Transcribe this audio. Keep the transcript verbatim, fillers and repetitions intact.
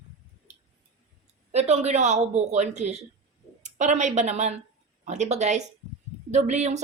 Ito ang ginawa ko, buko and cheese. Para maiba naman. O, di ba guys? Doble yung